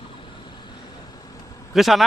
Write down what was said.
गोसाना।